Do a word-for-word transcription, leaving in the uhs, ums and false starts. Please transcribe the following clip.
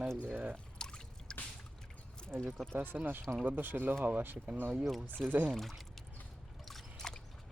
নাইলে এই যে কথা আছে না, সঙ্গ দোষে লোহা বাসে কেন ইয়ে হচ্ছে যায় না।